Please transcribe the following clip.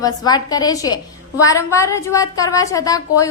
વસવાટ કરે છે. વારંવાર રજૂઆત કરવા છતાં કોઈ